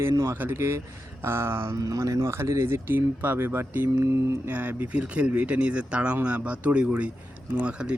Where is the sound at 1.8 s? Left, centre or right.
Right.